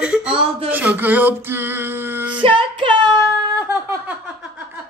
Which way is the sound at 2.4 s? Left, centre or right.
Right.